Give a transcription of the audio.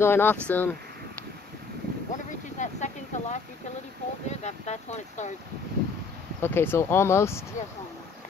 Going off soon. When it reaches that second to last utility pole there, that's when it starts. Okay, so almost. Yes, almost.